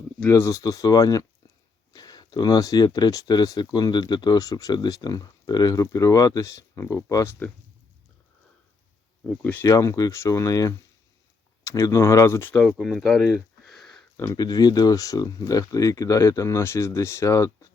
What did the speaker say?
Для застосування, то у нас є 3-4 секунди для того, щоб ще десь там перегрупіруватись або впасти в якусь ямку, якщо вона є. І одного разу читав коментарі там під відео, що дехто її кидає там на 60.